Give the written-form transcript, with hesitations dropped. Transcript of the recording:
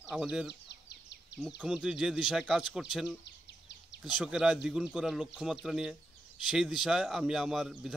আমাদের মুখ্যমন্ত্রী যে দিশায় কাজ করছেন কৃষকের আয় দ্বিগুণ করার লক্ষ্যমাত্রা নিয়ে, সেই দিশায় আমি আমার বিধান।